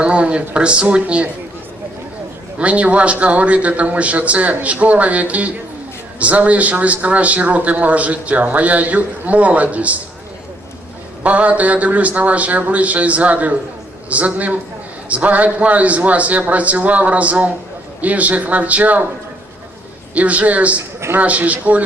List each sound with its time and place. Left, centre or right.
0.0 s a man's voice: right
2.6 s a man's voice: right
11.2 s a man's voice: right
20.1 s a man's voice: right